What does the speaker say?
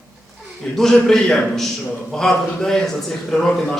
І дуже приємно, що багато людей за цих 3 роки.